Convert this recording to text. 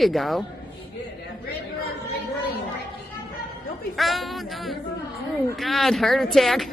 You go. Oh, no. Oh, God, heart attack.